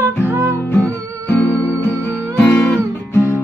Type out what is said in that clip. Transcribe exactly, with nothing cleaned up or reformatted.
Kham.